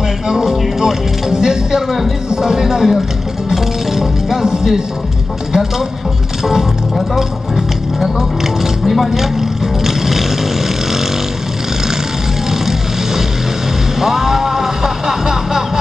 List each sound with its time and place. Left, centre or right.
0.3 s music: centre
2.2 s speech: centre
3.4 s music: centre
8.8 s speech: centre
9.8 s vehicle: centre
12.4 s vehicle: centre
13.9 s a sound: centre